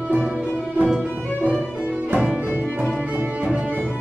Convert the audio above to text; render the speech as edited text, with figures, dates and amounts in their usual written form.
(no speech)